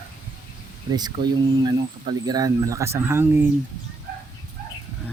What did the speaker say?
Presko yung ano, kapaligiran, malakas ang hangin.